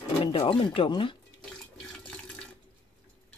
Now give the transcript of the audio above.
Mình đổ mình trộn nó.